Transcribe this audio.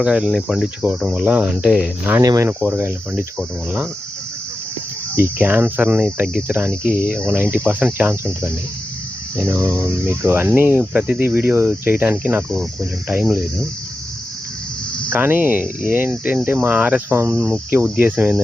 కూరగాయలని పండించుకోవటం వల్ల, అంటే నాణ్యమైన కూరగాయలను పండించుకోవటం వల్ల ఈ క్యాన్సర్ని తగ్గించడానికి ఒక 90% ఛాన్స్ ఉంటుందండి. నేను మీకు అన్నీ ప్రతిదీ వీడియో చేయడానికి నాకు కొంచెం టైం లేదు. కానీ ఏంటంటే మా ఆర్ఎస్ ఫామ్ ముఖ్య ఉద్దేశం ఏంటంటే.